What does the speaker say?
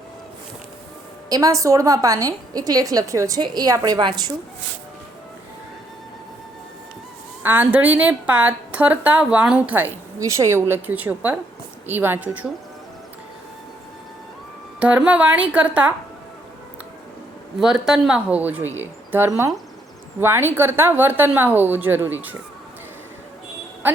એમાં 16મા પાને એક લેખ લખ્યો છે, એ આપણે વાંચશું. આંધળીને પાથરતા વાણું થાય, વિષય એવું લખ્યું છે ઉપર, એ વાંચું છું. ધર્મ વાણી કરતાં વર્તનમાં હોવો જોઈએ. ધર્મ વાણી કરતાં વર્તનમાં હોવું જરૂરી છે. અને